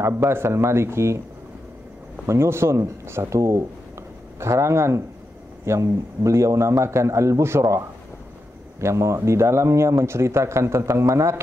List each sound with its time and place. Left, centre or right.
0.0 s speech: right
2.2 s a man's voice: right